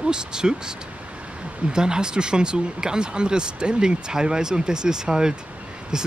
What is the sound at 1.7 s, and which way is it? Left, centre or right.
Speech, right.